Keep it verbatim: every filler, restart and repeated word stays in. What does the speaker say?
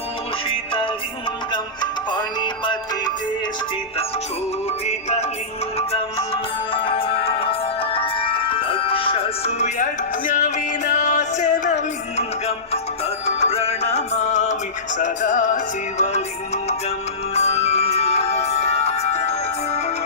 భూషితలింగం ఫణిపతివేష్టిత శోభితలింగం దక్షసుయజ్ఞవినాశనలింగం తత్ప్రణమామి సదాశివలింగం.